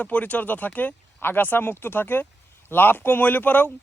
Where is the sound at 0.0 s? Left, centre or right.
Left.